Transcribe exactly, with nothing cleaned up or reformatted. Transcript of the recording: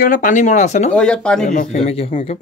পানী মৰা আছে ন? অ, ইয়াত পানী দিছোঁ। সেমেকীয়া সেমেকীয়া।